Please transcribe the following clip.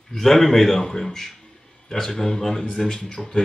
Güzel bir meydan okuyormuş. Gerçekten ben izlemiştim. Çok da